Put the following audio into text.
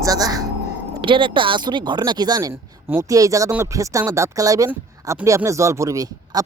জায়গা। এটার একটা আসরিক ঘটনা কি জানেন? মতি এই জায়গাতে আপনার ফেসটা আপনার দাঁত কালাইবেন, আপনি আপনার জল পড়বে।